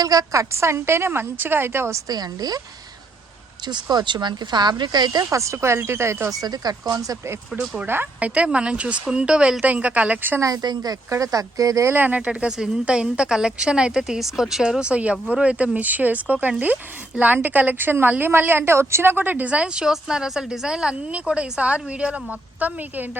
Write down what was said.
గా కట్స్ అంటేనే మంచిగా అయితే వస్తాయండి. చూసుకోవచ్చు, మనకి ఫ్యాబ్రిక్ అయితే ఫస్ట్ క్వాలిటీతో అయితే వస్తుంది. కట్ కాన్సెప్ట్ ఎప్పుడు కూడా అయితే మనం చూసుకుంటూ వెళ్తే ఇంకా కలెక్షన్ అయితే ఇంకా ఎక్కడ తగ్గేదేలే అనేటట్టుగా అసలు ఇంత ఇంత కలెక్షన్ అయితే తీసుకొచ్చారు. సో ఎవరు అయితే మిస్ చేసుకోకండి ఇలాంటి కలెక్షన్. మళ్ళీ మళ్ళీ అంటే వచ్చినా కూడా డిజైన్స్ చూస్తున్నారు. అసలు డిజైన్లు అన్నీ కూడా ఈసారి వీడియోలో మొత్తం మీకు ఏంటంటే.